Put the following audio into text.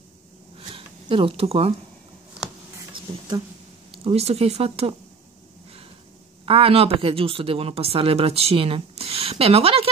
È rotto qua? Aspetta. Ho visto che hai fatto. Ah no, perché è giusto, devono passare le braccine. Beh, ma guarda che